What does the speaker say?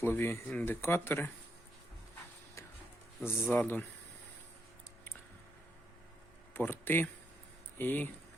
Світлові індикатори ззаду, порти і.